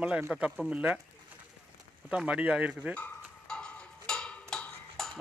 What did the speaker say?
எந்த தப்பும் இல்லை. இப்போ தான் மடி ஆகிருக்குது.